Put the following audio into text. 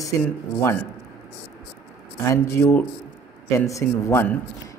1.